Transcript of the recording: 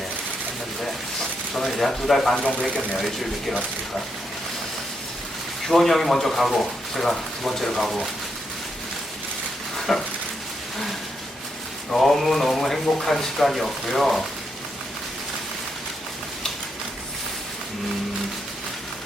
했는데 저는 이제 한 2달 반 정도 했겠네요. 일주일 늦게 갔으니까. 규원이 형이 먼저 가고 제가 두 번째로 가고 너무너무 행복한 시간이었고요.